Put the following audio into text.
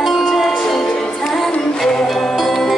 这世界残酷。